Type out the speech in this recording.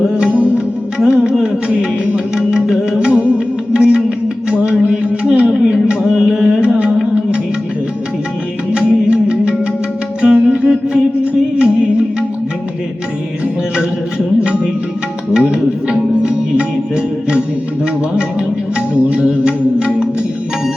നവഹേമന്തമോ നിൻ മണിക്കവിൾ മലരായി വിടർത്തിയെങ്കിൽ, തങ്കച്ചിപ്പിയിൽ നിന്റെ തേന്മലർച്ചുണ്ടിൽ ഒരു സംഗീത ബിന്ദുവായി ഞാൻ ഉണർന്നുവെങ്കിൽ.